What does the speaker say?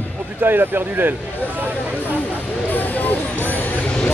Oh putain, il a perdu l'aile.